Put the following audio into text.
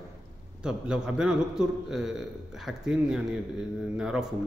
طب لو حبينا يا دكتور حاجتين يعني نعرفهم.